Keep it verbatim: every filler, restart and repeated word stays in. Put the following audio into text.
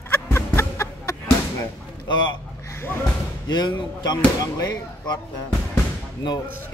ក៏យើងចង់អង់គ្លេសគាត់ថា no.